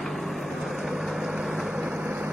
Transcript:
(no speech)